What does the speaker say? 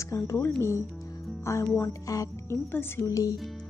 Control me. I won't act impulsively.